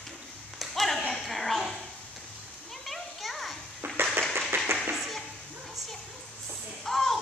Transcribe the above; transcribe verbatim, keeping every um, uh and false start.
What a good girl. You're very good. Sit. Sit. Oh!